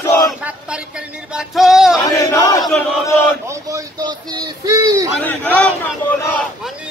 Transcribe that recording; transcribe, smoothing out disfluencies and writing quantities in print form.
7 তারিখের নির্বাচন মানে না জনগণ। অবৈধ সিইসি। মানি না, মানব না। মানি।